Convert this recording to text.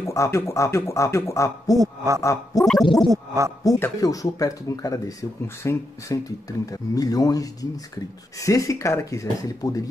A, A, A, A, P, A, A, P, A, P, que eu sou perto de um cara desse, eu com 100, 130 milhões de inscritos. Se esse cara quisesse, ele poderia.